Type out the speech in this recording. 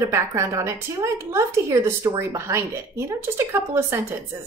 Background on it too. I'd love to hear the story behind it. You know, just a couple of sentences.